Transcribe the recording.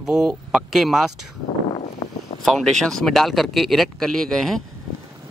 वो पक्के मास्ट फाउंडेशंस में डाल करके इरेक्ट कर लिए गए हैं।